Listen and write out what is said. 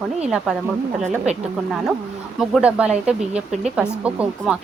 ఇలా 13 పుటలలో పెట్టుకున్నాను. ముగ్గు డబ్బాలు అయితే బియ్యపిండి, పసుపు, కుంకుమ.